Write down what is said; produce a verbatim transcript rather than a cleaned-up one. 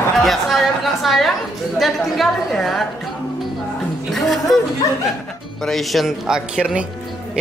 Ya. Saya bilang sayang, jangan ditinggalin ya. Preparation akhir nih.